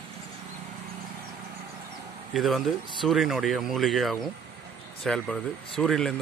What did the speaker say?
இது வந்து சூரியனுடைய மூலிகையாகவும் செயல்படுது. சூரியன்லேருந்து.